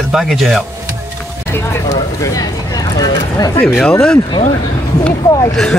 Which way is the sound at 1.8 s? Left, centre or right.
Left.